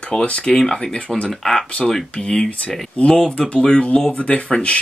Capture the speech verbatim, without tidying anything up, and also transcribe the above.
Colour scheme. I think this one's an absolute beauty. Love the blue, love the different